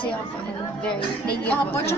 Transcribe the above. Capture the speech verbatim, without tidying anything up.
Masaya po. Very, thank you po.